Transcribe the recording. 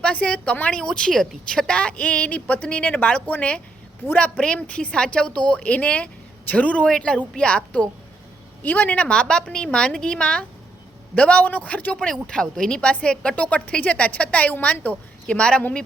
પાસે કમાણી ઓછી હતી, છતાં એ એની પત્નીને અને બાળકોને પૂરા પ્રેમથી સાચવતો, એને જરૂર હોય એટલા રૂપિયા આપતો. ઇવન એના મા બાપની માંદગીમાં દવાઓનો ખર્ચો પણ એ ઉઠાવતો. એની પાસે કટોકટ થઈ જતા છતાં એવું માનતો કે મારા મમ્મી.